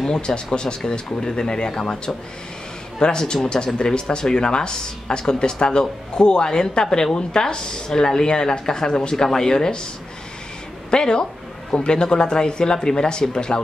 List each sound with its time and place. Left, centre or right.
0.0 s speech: left
10.9 s a woman's voice: left